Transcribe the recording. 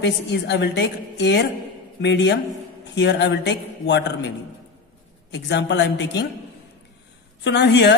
Is I will take air medium, here I will take water medium. Example I am taking. So now here.